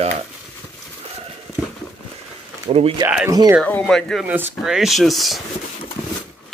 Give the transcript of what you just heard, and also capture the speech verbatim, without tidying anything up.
Got. What do we got in here? Oh my goodness gracious.